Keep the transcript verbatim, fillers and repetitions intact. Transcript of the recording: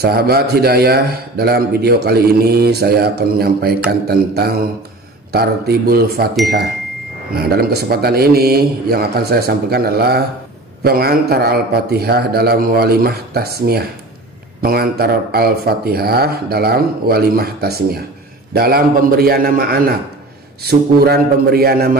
Sahabat Hidayah, dalam video kali ini saya akan menyampaikan tentang Tartibul Fatihah. Nah, dalam kesempatan ini yang akan saya sampaikan adalah pengantar Al-Fatihah dalam walimah tasmiyah. Pengantar Al-Fatihah dalam walimah tasmiyah. Dalam pemberian nama anak, syukuran pemberian nama.